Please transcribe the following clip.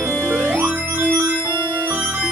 (no speech)